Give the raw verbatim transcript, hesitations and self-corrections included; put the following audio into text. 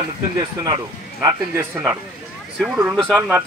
నృత్యం చేస్తున్నాడు, నాట్యం చేస్తున్నాడు. శివుడు రెండుసార్లు నాట్యం.